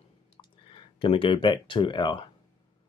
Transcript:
Going to go back to our